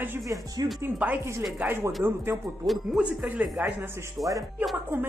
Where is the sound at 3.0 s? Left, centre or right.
Centre.